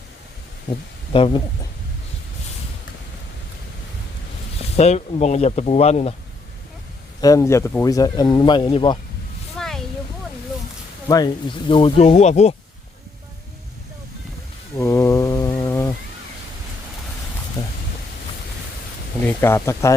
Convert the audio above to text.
แต่มันใช้บ่งเหยียบตะปูบ้านนี่นะ ใช้อันเหยียบตะปูใช่อันไม้อันนี้บ่ ใหม่อยู่พุ่นลุง ไม่อยู่หัวผู้ เออ นี่กราบทักทาย